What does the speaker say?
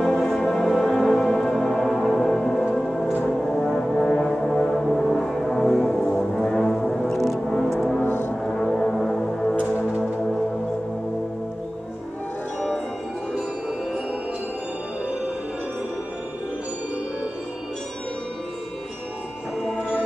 (no speech)